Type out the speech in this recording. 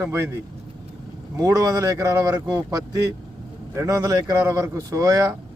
పోయింది. 300 ఎకరాల వరకు పత్తి, 200 ఎకరాల వరకు సోయా.